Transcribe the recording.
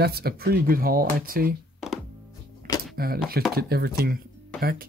That's a pretty good haul, I'd say. Let's just get everything back.